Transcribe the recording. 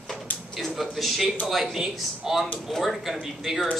Is the shape the light makes on the board going to be bigger or